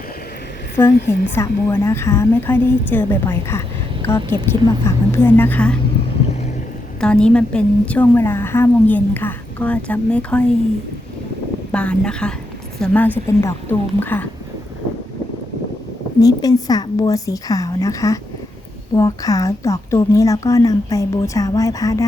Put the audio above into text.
เฟื่องเห็นสระบัวนะคะ ไม่ค่อยได้เจอบ่อยๆค่ะ ก็เก็บคลิปมาฝากเพื่อนๆนะคะ ตอนนี้มันเป็นช่วงเวลา5โมงเย็นค่ะ ก็จะไม่ค่อย บานนะคะ ส่วนมากจะเป็นดอกตูมค่ะ นี้เป็นสระบัวสีขาวนะคะ บัวขาวดอกตูมนี้เราก็นำไปบูชาไหว้พระได้